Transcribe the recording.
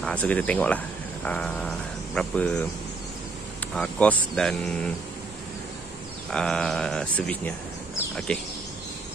So kita tengoklah berapa kos dan servisnya. Okey.